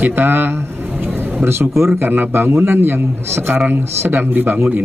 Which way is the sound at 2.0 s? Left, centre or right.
Right.